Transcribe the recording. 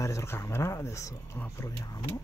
La retrocamera, adesso la proviamo.